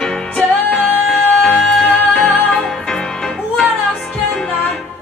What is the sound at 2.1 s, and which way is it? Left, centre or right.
Music, centre.